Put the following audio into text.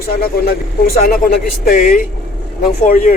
Kung saan ako nag-stay ng 4 years.